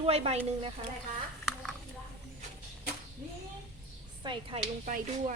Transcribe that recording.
ด้วยใบหนึ่งนะคะ ใส่ไข่ลงไปด้วย